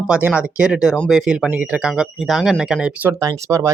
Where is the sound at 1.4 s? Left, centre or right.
Right.